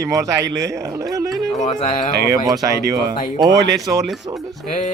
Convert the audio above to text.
มอไซค์เลยเอาเลยเอาเลย เอามอไซค์ เออมอไซค์ดีกว่าโอ้ย red zone red zone red zone เฮ้ย